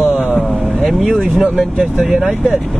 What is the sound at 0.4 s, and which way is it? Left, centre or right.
Vehicle, centre.